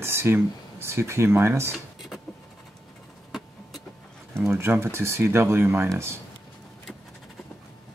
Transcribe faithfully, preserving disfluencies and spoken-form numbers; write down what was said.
C, C P minus, and we'll jump it to C W minus.